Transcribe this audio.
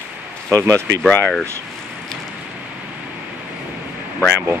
Those must be briars. Bramble.